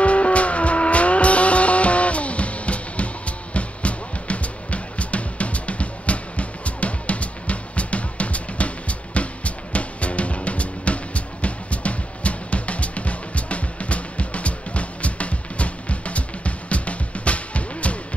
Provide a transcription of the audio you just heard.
(no speech)